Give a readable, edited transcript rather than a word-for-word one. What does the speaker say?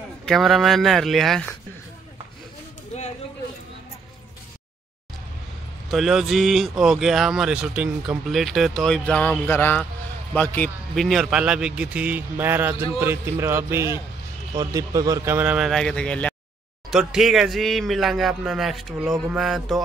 Cameraman ने हर लिया है। तो लो जी, हो गया हमारी शूटिंग कंप्लीट। तो इब जावां हम घरां। बाकी बिन्नी और पहला भी गई थी, मैं, राजन, प्रीति, मेरे भाभी और दीपक और कैमरामैन रह गए थे गेल्या। तो ठीक है जी, मिलांगे अपना नेक्स्ट व्लॉग में। तो।